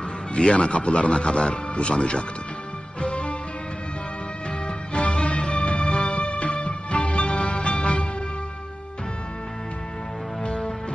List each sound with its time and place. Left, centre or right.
0.3 s a man's voice: left
3.0 s music: left
4.6 s music: left
5.9 s music: left
6.1 s music: left
10.4 s music: left